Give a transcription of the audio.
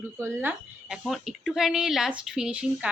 শুরু করলাম। এখন একটুখানি লাস্ট ফিনিশিং।